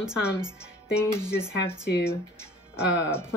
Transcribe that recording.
Sometimes things just have to